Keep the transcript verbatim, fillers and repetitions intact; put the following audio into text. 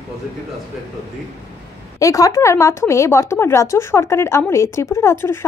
Positive aspect of the এই ঘটনার মাধ্যমে বর্তমান রাজ্য সরকারের আমলে ত্রিপুরা রাজ্যের।